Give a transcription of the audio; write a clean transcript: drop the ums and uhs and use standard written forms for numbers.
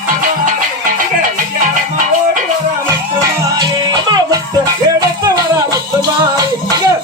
அம்மா முத்து எடுத்து வர முத்துமாரி.